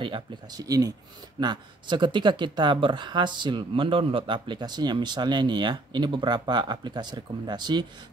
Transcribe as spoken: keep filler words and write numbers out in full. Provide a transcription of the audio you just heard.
Aplikasi ini. Nah, seketika kita berhasil mendownload aplikasinya, misalnya ini ya, ini beberapa aplikasi rekomendasi.